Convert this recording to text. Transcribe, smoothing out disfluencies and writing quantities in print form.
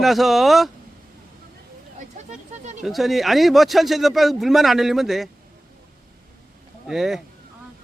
나서 천천히 천천히. 아니 뭐 천천히 빨리 물만 안 흘리면 돼. 예.